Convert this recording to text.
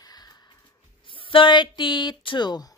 32.